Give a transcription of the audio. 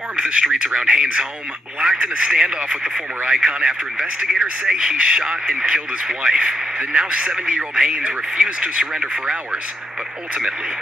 The streets around Haynes' home, locked in a standoff with the former icon after investigators say he shot and killed his wife. The now 70-year-old Haynes refused to surrender for hours, but ultimately